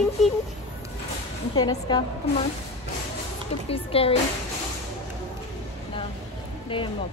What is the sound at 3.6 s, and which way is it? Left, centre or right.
Speech, centre.